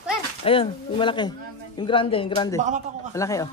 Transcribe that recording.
Ayun, yung malaki. Yung grande, yung grande. Baka mapako ka. Malaki oh.